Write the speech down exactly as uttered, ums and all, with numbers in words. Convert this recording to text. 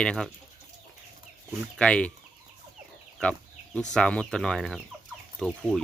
นะครับ ขุนไก่ กับลูกสาวมดตะนอยนะครับ ตัวผู้